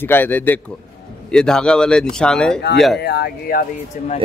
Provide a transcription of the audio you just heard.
शिकायत है। देखो ये धागा वाले निशान है, यह आ गया बीच में।